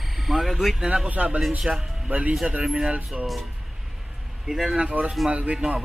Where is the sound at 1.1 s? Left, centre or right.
Right.